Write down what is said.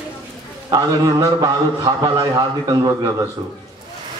आदरणीय नरबहादुर थापालाई हार्दिक अनुरोध गर्दछु।